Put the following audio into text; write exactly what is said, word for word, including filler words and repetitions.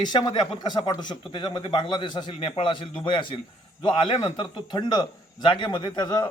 देशामध्ये आपण कसा पाठवू शकतो? त्याच्यामध्ये बांगलादेश असेल, नेपाळ असेल, दुबई असेल, जो आल्यानंतर तो थंड जागेमध्ये त्याचा.